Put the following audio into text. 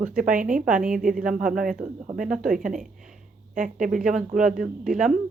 বুঝতে পারিনি, পানি দিয়ে দিলাম, ভাবলাম এত হবে না তো। এখানে 1 টেবিল চামচ গুঁড়া দিলাম।